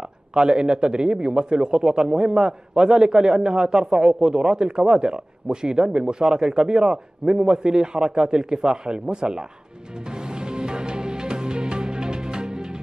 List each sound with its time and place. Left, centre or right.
0.3 s a man's voice: right
10.3 s music: right